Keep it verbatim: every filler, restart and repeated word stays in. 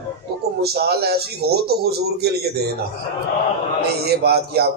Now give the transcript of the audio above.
तो कोई मिसाल ऐसी हो तो हुजूर के लिए देना। नहीं, ये बात की आप।